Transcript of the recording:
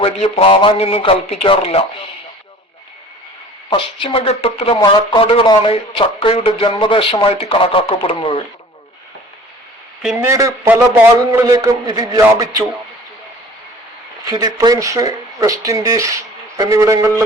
വലിയ പ്രാധാന്യമൊന്നും കൽപ്പിക്കാറില്ല. പശ്ചിമഘട്ടത്തിലെ മഴക്കാടുകളാണ് ചക്കയുടെ ജന്മദേശമായിട്ട് കണക്കാക്കപ്പെടുന്നത്. പിന്നീട് പല ഭാഗങ്ങളിലേക്കും ഇത് വ്യാപിച്ചു. ഫിലിപ്പൈൻസ്, വെസ്റ്റ് ഇൻഡീസ് എന്നിവിടങ്ങളിൽ.